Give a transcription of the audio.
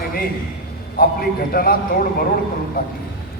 आपली घटना तोडमरोड करून टाकली.